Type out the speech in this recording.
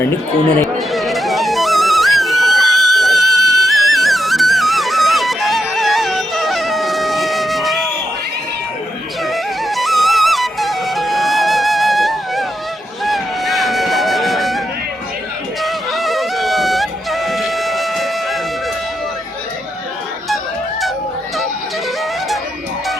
కోనేరు.